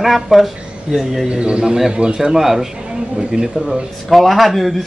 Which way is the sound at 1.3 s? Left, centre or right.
Right.